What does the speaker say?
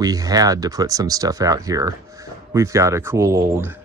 We had to put some stuff out here. We've got a cool old